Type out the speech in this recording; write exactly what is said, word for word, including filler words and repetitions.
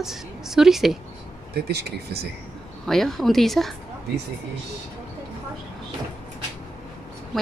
Zürichsee. Dort ist Greifensee. Ah ja, und diese? Diese ist.